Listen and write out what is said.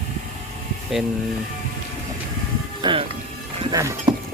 เป็น